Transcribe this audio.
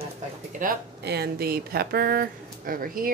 If I pick it up, and the pepper over here.